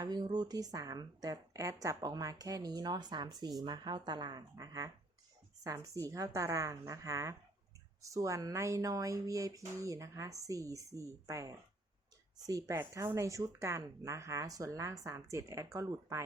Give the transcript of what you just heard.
วิ่งรูดที่ 3 แต่แอดจับออกมาแค่นี้เนาะ3 4 มาเข้าตารางนะคะ3 4 เข้าตารางนะคะ ส่วนในนอย VIP นะคะ 4 4 8 4 8 เข้าในชุดกันนะคะ ส่วนล่าง 37 แอดก็หลุดไป